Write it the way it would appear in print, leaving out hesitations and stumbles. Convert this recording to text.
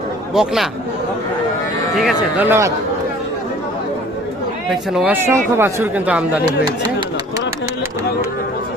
বকনা। ঠিক আছে, ধন্যবাদ। দেখছেন অসংখ্য বাছুর কিন্তু আমদানি হয়েছে।